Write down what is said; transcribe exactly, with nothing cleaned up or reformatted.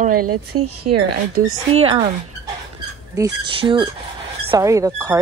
All right, let's see here. I do see um these cute, sorry, the car.